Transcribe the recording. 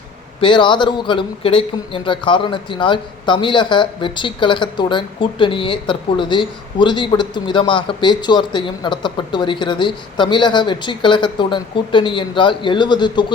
பேராதரவுகளும் கிடைக்கும் என்ற காரணத்தினால் தமிழக வெற்றிக் கழகத்துடன் கூட்டணியை தற்பொழுது உறுதிப்படுத்தும் விதமாக பேச்சுவார்த்தையும் நடத்தப்பட்டு வருகிறது. தமிழக வெற்றிக் கழகத்துடன் கூட்டணி என்றால் 70.